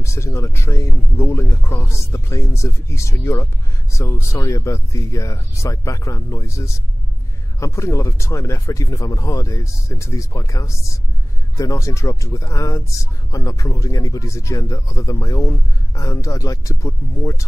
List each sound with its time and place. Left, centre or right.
0.0 s speech: left